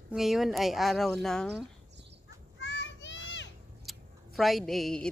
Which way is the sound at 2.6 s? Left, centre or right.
Left.